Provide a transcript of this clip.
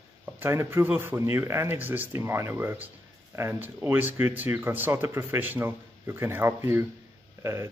Obtain approval for new and existing minor works, and always good to consult a professional who can help you.